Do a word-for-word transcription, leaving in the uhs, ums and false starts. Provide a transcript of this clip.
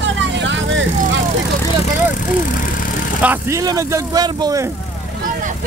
Así le metió el cuerpo, ve.